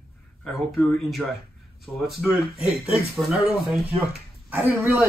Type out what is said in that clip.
I hope you enjoy. So let's do it. Hey, thanks, Bernardo. Thank you. I didn't realize.